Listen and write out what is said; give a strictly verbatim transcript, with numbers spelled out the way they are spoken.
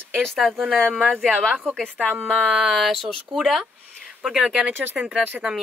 Esta zona más de abajo que está más oscura, porque lo que han hecho es centrarse también.